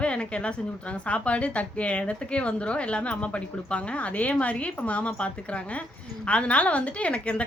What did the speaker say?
எனக்கு எல்லாம் செஞ்சு கொடுத்துருவாங்க. சாப்பாடு தட்டு இடத்துக்கே வந்துடும், எல்லாமே அம்மா பண்ணி கொடுப்பாங்க. அதே மாதிரியே இப்போ மாமா பார்த்துக்கிறாங்க. அதனால வந்துட்டு எனக்கு எந்த